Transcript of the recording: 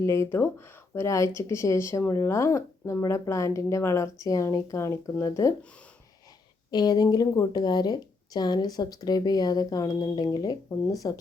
ചെയ്തു. ഒരാഴ്ചയ്ക്ക് ശേഷമുള്ള നമ്മുടെ പ്ലാന്റിന്റെ വളർച്ചയാണ് ഈ കാണിക്കുന്നത്. ഏതെങ്കിലും കൂട്ടുകാർ ചാനൽ സബ്സ്ക്രൈബ് ചെയ്യാതെ കാണുന്നുണ്ടെങ്കിൽ ഒന്ന്.